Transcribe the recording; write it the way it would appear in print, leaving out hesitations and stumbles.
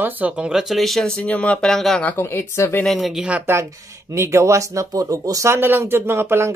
So congratulations inyo mga palangga, ang akong 879 nga gihatag ni gawas na pod ug usa na lang jud mga palangga.